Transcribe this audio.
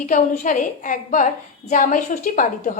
অনুসারে একবার জামাই ষষ্ঠী পালিত হয়।